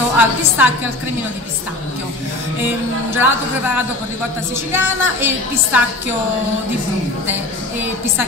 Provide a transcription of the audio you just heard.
Al pistacchio e al cremino di pistacchio. È un gelato preparato con ricotta siciliana e pistacchio di Bronte e pistacchio.